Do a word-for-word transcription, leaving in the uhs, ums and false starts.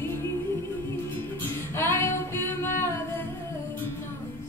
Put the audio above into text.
I hope your mother knows.